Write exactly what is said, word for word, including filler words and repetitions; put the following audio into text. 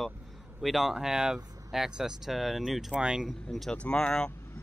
We don't have access to new twine until tomorrow.